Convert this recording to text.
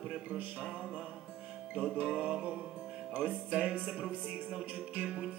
Припрошала додому, а ось цей все про всіх знав чутки будь.